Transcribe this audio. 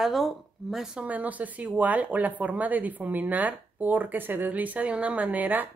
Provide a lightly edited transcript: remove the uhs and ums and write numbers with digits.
Más o menos es igual, o la forma de difuminar, porque se desliza de una manera.